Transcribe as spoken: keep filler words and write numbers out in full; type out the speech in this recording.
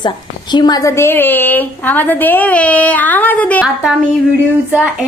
ही माझा देव आहे, हा माझा देव आहे, हा माझा देव. आता मी व्हिडिओचा.